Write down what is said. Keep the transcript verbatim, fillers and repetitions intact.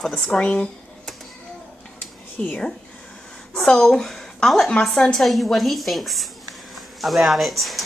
For the screen here. So I'll let my son tell you what he thinks about it.